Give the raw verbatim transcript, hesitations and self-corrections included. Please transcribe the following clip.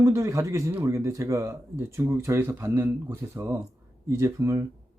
분들이 가지고 계신지 모르겠는데 제가 이제 중국 저에서 받는 곳에서 이 제품을.